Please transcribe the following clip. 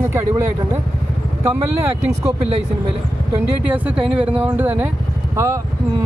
ഒക്കെ അടിപൊളിയായിട്ടുണ്ട്. കമലിന് acting scope ഇല്ല ഈ സിനിമയിൽ. 28 ഇയേഴ്സ് കഴിഞ്ഞ് വരുന്നതുകൊണ്ട് തന്നെ ആ.